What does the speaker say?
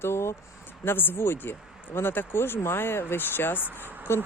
То на взводі. Вона також має весь час.